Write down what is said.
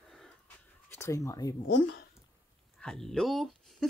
Ich drehe mal eben um. Hallo.